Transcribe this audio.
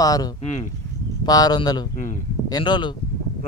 6 600. ఎన్ని రోజులు?